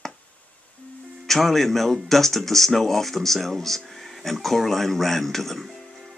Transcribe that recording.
Charlie and Mel dusted the snow off themselves, and Coraline ran to them.